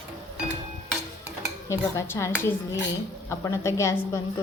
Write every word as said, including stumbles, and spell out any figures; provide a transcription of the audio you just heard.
हे बघा, छान शिजली आहे. आपण आता गॅस बंद करू.